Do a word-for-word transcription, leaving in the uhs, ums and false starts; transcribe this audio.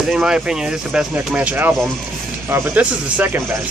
In my opinion, it is the best Necromantia album, uh, but this is the second best.